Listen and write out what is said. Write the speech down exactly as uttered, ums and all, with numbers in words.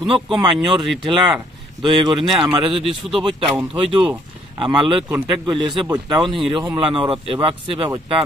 কোনো মান্য রিটেলার দয়ে করিনে আমারে যদি সুতো বৈতাউন থই দো, আমার লই কন্টেক্ট করলে সে বৈতাউন হিংরি কমলানগরত এবাক সে ব্যবস্থা।